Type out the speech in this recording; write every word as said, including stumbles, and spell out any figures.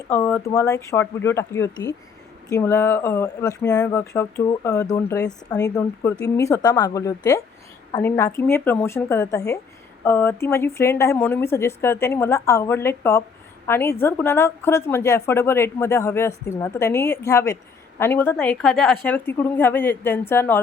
तुम्हाला एक short video टाकली होती की मला लक्ष्मीनारायण वर्कशॉप थ्रू दोन ड्रेस आणि दोन कुर्ती मी स्वतः मागवले होते आणि ना की मी हे प्रमोशन करत आहे. ती माझी फ्रेंड आहे म्हणून मी सजेस्ट करते आणि मला आवडले टॉप. आणि जर कुणाला खरंच म्हणजे अफोर्डेबल रेटमध्ये हवे असतील ना, तर त्यांनी घ्यावेत. आणि बोलतात ना, एखाद्या अशा व्यक्तीकडून घ्यावे जे ज्यांचा नॉ.